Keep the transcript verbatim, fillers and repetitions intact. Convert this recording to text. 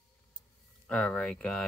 Alright guys.